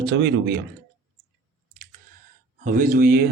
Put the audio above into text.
26 રૂપિયા. હવે જોઈએ.